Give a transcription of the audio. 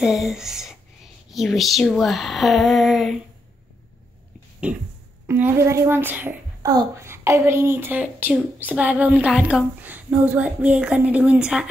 You wish you were her. And everybody wants her. Oh, everybody needs her to survive. Only God knows what we are gonna do inside.